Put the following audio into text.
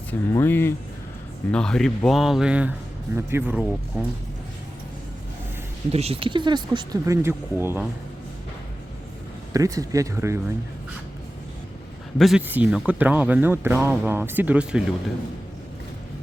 Ми нагрібали на півроку. До речі, скільки зараз коштує бренді кола? 35 гривень. Без оцінок, отрава, не отрава, всі дорослі люди.